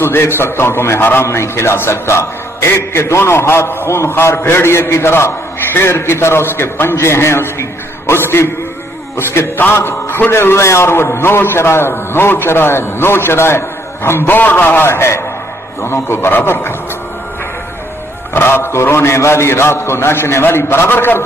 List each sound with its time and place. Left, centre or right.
0.0 s a man's voice: left
18.3 s a man's voice: left